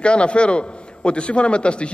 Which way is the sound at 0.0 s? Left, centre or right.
Left.